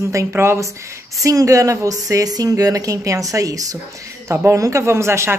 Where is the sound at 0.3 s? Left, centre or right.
Right.